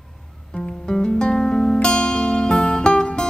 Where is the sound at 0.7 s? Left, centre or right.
Centre.